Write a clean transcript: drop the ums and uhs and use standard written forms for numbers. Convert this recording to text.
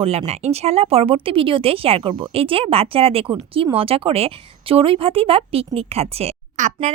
করলাম না, ইনশাল্লাহ পরবর্তী ভিডিওতে শেয়ার করব। এই যে বাচ্চারা দেখুন কি মজা করে চড়ুই ভাতি বা পিকনিক খাচ্ছে। আপনারা।